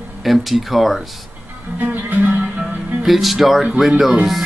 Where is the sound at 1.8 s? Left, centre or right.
Right.